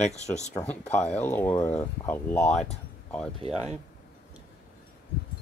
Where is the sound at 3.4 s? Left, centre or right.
Right.